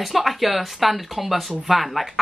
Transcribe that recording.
It's not like your standard Converse or Van. Like,